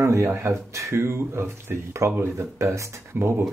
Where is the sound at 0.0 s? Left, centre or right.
Right.